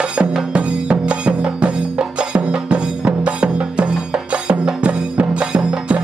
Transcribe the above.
(no speech)